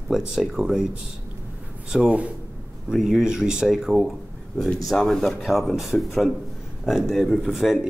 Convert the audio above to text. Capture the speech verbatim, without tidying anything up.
Led cycle rides. So, reuse, recycle, we've examined our carbon footprint, and uh, we prevent